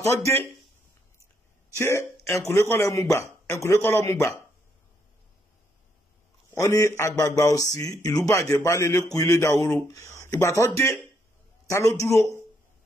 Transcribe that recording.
Tó dé, ṣé ẹ̀kúnlé kọ́ lẹ́ mú gbà? Ẹ̀kúnlé kọ́ lọ́ mú gbà? Wọ́n ní àgbààgbà òsì ìlú bàjẹ́, baálé ilé kú, ilé dahoro. Ìgbà tó dé, ta ló dúró?